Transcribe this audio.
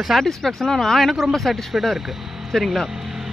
சாட்டிஸ்ஃபேக்ஷனாக எனக்கு ரொம்ப சாட்டிஸ்ஃபைடாக இருக்குது. சரிங்களா?